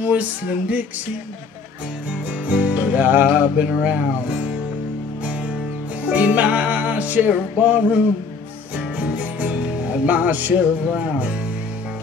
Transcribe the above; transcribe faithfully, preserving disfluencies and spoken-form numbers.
Whistling Dixie, but I've been around, seen my share of barrooms, had my share of rounds.